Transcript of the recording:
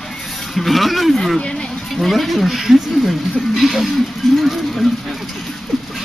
なんです。もう何もシーズン。